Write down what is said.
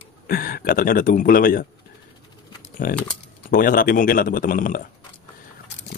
Cutternya udah tumpul apa ya. Nah, ini pokoknya serapi mungkin lah buat teman-teman lah.